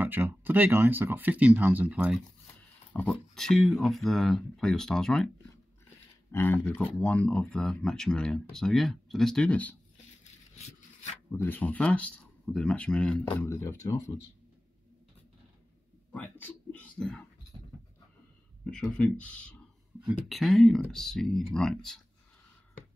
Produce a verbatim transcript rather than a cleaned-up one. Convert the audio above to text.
Today guys, I've got fifteen pounds in play. I've got two of the Play Your Stars Right, and we've got one of the Match a Million. So yeah, so let's do this. We'll do this one first, we'll do the Match a Million, and then we'll do the other two afterwards. Right, just there. Make sure everything's okay. Let's see, right.